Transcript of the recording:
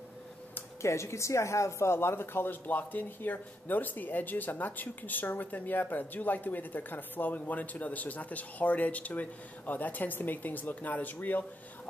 Okay, as you can see, I have a lot of the colors blocked in here. Notice the edges. I'm not too concerned with them yet, but I do like the way that they're kind of flowing one into another, so there's not this hard edge to it. That tends to make things look not as real.